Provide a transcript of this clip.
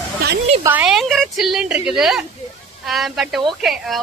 தண்ணி பயங்கர சில்லுன்னு இருக்குது. But okay.